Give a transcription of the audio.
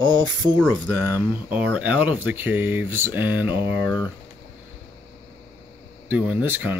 All four of them are out of the caves and are doing this kind